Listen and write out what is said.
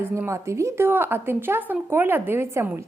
Знімати відео, а тим часом Коля дивиться мульт.